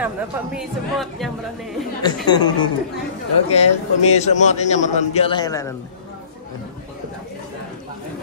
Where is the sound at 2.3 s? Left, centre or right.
Centre.